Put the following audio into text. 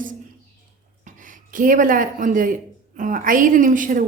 ಕೇವಲ ಒಂದು 5 ನಿಮಿಷದ.